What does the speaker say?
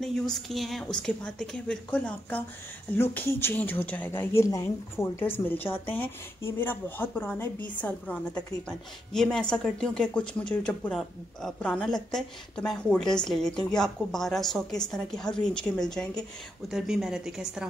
Use किए हैं। उसके बाद देखिए बिल्कुल आपका लुक ही चेंज हो जाएगा। ये लैंग फोल्डर्स मिल जाते हैं। ये मेरा बहुत पुराना है, 20 साल पुराना तकरीबन। ये मैं ऐसा करती हूँ कि कुछ मुझे जब पुराना लगता है तो मैं होल्डर्स ले लेती हूँ। ये आपको 1200 के इस तरह की हर रेंज के मिल जाएंगे। उधर भी मैंने देखा इस तरह।